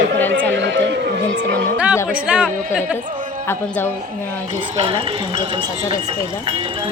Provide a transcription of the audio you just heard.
करायला चालू होतं. मग ह्यांचं म्हणणं, हिला बसू व्हिडिओ करतच आपण जाऊ ज्यूस प्यायला, म्हणजेच उसाचा रस प्यायला.